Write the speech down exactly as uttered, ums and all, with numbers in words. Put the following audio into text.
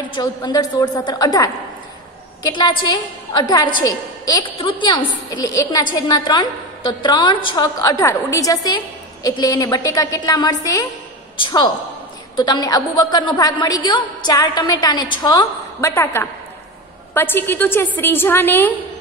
ચૌદ, પંદર, સોળ, સત્તર, અઢાર. કેટલા છે? અઢાર છે. એક તૃતીયાંશ એટલે એકના છેદમાં ત્રણ, તો ત્રણ છ અઢાર ઉડી જશે, એટલે એને બટેકા કેટલા મળશે? છ. તો તમને અબુબકરનો ભાગ મળી ગયો, ચાર ટમેટા અને છ બટાકા. પછી કીધું છે શ્રીજાને.